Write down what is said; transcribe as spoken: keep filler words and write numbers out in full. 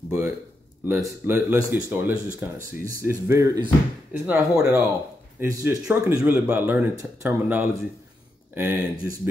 But let's let, let's get started. Let's just kinda see. It's, it's very it's it's not hard at all. It's just trucking is really about learning t- terminology and just being.